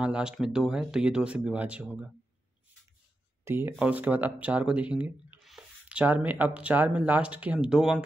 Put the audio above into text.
Last में 2 है तो ये 2 से विभाज्य होगा। तो ये, और उसके बाद अब 4 को देखेंगे, 4 में, अब 4 में लास्ट के हम 2 अंक।